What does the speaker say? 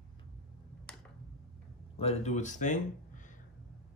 Let it do its thing.